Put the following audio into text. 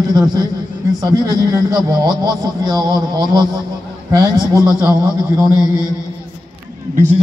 की तरफ से इन सभी रेजिडेंट का बहुत बहुत शुक्रिया और बहुत बहुत thanks बोलना चाहूँगा कि जिन्होंने ये डिसीजन।